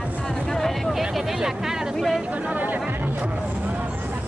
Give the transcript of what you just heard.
Para que den la cara, los políticos no dan la cara.